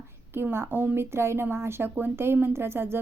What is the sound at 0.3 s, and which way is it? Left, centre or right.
A woman's voice, right.